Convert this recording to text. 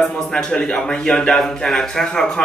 Es muss natürlich auch mal hier und da so ein kleiner Kracher kommen.